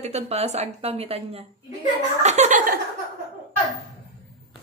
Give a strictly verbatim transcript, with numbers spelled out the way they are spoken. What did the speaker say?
Ito para sa agtang ni Tanya.